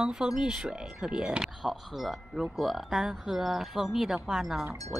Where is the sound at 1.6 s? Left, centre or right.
Centre.